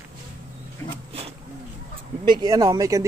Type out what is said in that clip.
Big, ano, may candy.